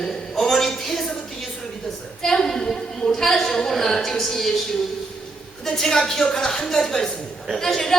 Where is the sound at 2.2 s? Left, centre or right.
Centre.